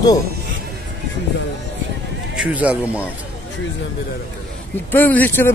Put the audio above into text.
250 manat. 200 ilə verərəm belə. Böyük heç yerə.